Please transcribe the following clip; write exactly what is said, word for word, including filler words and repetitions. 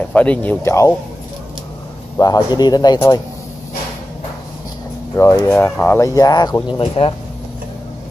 Phải đi nhiều chỗ và họ chỉ đi đến đây thôi, rồi họ lấy giá của những nơi khác.